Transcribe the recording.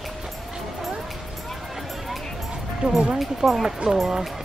Trời ơi, cái con mặc đồ.